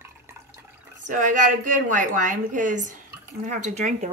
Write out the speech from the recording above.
So I got a good white wine because I'm gonna have to drink the